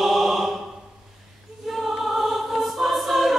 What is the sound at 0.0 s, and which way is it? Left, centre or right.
Choir, centre.